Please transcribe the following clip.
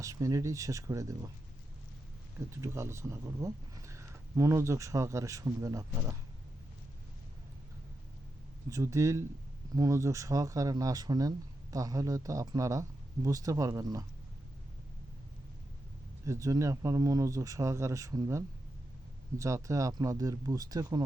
মিনিটই শেষ করে দেব, এতটুকু আলোচনা করব। মনোযোগ সহকারে শুনবেন আপনারা। যদি মনোযোগ সহকারে না শোনেন তাহলে তো আপনারা বুঝতে পারবেন না। এর জন্য আপনারা মনোযোগ সহকারে শুনবেন, যাতে আপনাদের বুঝতে কোনো